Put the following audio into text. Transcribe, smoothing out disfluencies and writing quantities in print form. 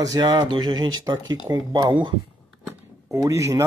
Rapaziada, hoje a gente tá aqui com o baú original.